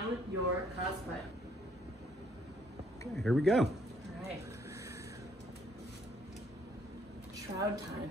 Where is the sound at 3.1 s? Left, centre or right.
Centre.